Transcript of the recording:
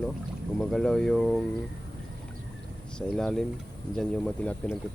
No? Gumagalaw yung sa ilalim. Diyan yung mga tilapia.